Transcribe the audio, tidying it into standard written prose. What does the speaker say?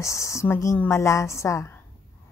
Maging malasa.